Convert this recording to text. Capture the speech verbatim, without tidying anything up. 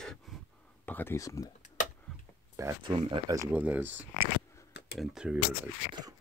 바깥에 있습니다. Bathroom as well as interior light.